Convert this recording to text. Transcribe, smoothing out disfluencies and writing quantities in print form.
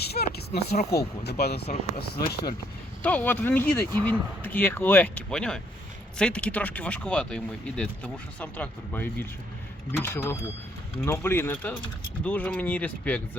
24 на сороковку, не база 40, з 24, то от він їде, і він такий як легкий, поняли? Цей такий трошки важкувато йому іде, тому що сам трактор має більше вагу. Ну, блін, це дуже мені респект.